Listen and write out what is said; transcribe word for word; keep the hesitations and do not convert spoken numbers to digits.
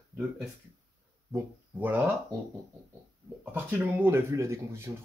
De F Q. Bon, voilà, on, on, on, bon, à partir du moment où on a vu la décomposition de